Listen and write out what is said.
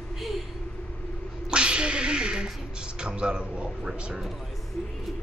You still remember, don't you? Just comes out of the wall, rips her. Oh, I see.